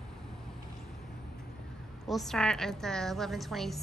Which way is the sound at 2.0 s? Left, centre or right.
Centre.